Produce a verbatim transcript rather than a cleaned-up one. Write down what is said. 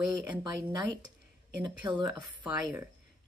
Way and by night in a pillar of fire.